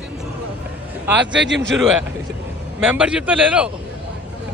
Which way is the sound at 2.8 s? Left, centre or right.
Centre.